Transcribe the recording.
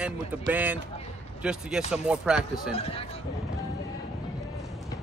With the band, just to get some more practice in.